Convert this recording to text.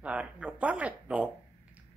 Non, pas maintenant.